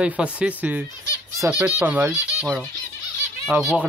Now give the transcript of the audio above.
Effacé, ça peut être pas mal, voilà. À voir.